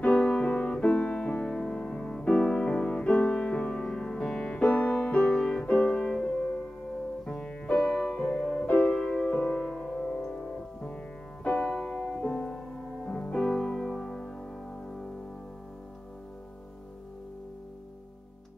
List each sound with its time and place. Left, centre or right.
0.0 s music: left
8.6 s music: left
8.9 s music: centre
9.3 s music: left
9.6 s music: centre